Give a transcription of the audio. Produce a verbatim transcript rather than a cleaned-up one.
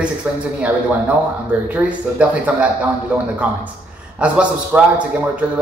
Please explain to me. I really wanna know. I'm very curious, so definitely tell me that down below in the comments. As well, subscribe to get more trailer.